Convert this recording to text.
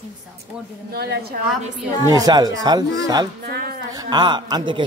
Sin sabor. Yo le No la echaba ni Ni sal, sal, sal. Ah, antes que